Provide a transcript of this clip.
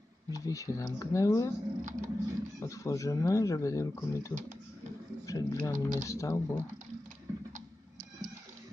Drzwi się zamknęły. Otworzymy, żeby tylko mi tu przed drzwiami nie stał, bo.